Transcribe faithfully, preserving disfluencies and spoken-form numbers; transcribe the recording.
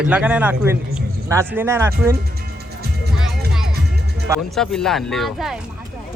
का नाही नाकवीन? नाचली नाही नाकवीन? कोणचा पिल्ला आणले हो?